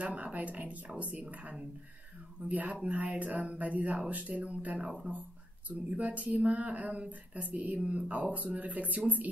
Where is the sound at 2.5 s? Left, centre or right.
Right.